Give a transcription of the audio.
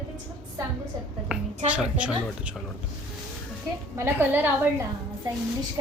सांगू शकता तुम्ही. छान वाटतं ना? छान वाटतं, छान वाटतं. ओके, मला कलर आवडला असा इंग्लिश.